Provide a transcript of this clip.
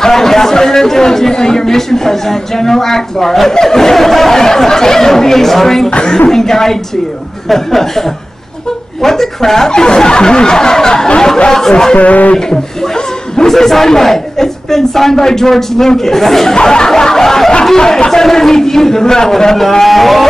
I consider diligently your mission, President General Ackbar will be a strength and guide to you. What the crap? It's fake. Who's it signed by? It's been signed by George Lucas. It's underneath you, the real one.